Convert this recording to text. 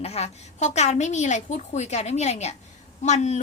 นะคะพอการไม่มีอะไรพูดคุยกันไม่มีอะไรเนี่ย มัน